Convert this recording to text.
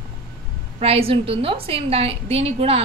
Price ఉంటుందో same దీనికి కూడా.